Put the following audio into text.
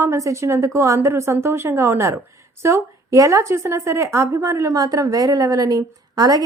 Performance ఇచ్చినందుకు అందరూ సంతోషంగా ఉన్నారు. సో ఎలా చూసినా సరే అభిమానులు మాత్రం వేరే లెవెల్ అని, అలాగే.